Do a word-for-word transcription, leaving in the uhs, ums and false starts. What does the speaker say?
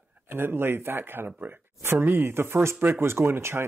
and then lay that kind of brick. For me, the first brick was going to China.